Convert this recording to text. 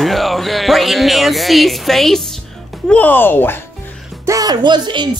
Yeah, okay, Right in Nancy's face? Whoa! That was insane!